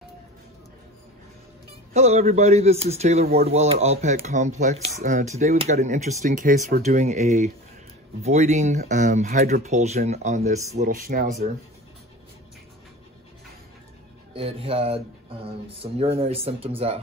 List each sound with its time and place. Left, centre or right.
2.0 s speech: right
14.3 s speech: centre